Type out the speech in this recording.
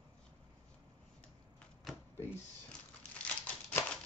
Base.